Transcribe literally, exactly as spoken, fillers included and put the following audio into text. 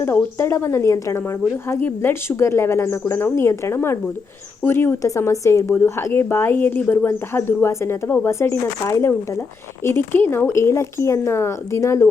ಒತ್ತಡವನ್ನು ನಿಯಂತ್ರಣ ಮಾಡ್ಬೋದು, ಹಾಗೆ ಬ್ಲಡ್ ಶುಗರ್ ಲೆವೆಲನ್ನು ಕೂಡ ನಾವು ನಿಯಂತ್ರಣ ಮಾಡ್ಬೋದು. ಉರಿಯೂತ ಸಮಸ್ಯೆ ಇರ್ಬೋದು, ಹಾಗೆ ಬಾಯಿಯಲ್ಲಿ ಬರುವಂತಹ ದುರ್ವಾಸನೆ ಅಥವಾ ವಸಡಿನ ಕಾಯಿಲೆ ಉಂಟಲ್ಲ, ಇದಕ್ಕೆ ನಾವು ಏಲಕ್ಕಿಯನ್ನು ದಿನಾಲು.